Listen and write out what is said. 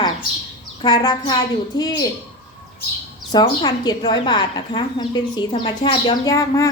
ค่ะราคาอยู่ที่ 2,700 บาทนะคะ มันเป็นสีธรรมชาติย้อมยากมาก